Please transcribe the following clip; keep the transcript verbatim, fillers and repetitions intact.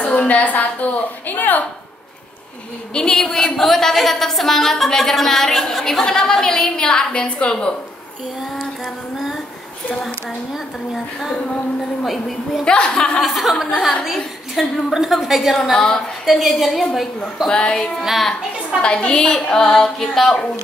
Sunda satu. Ini loh. Ini ibu-ibu tapi tetap semangat belajar menari. Ibu kenapa milih Mila Art Dance School, Bu? Ya, karena setelah tanya ternyata mau menerima ibu-ibu yang bisa menari dan belum pernah belajar menari. Oh. Dan diajarnya baik loh. Baik. Nah, tadi uh, kita udah